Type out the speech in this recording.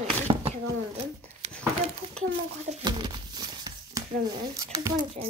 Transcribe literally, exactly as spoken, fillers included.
제가 만든 수제 포켓몬 카드팩입니다. 그러면 첫 번째는.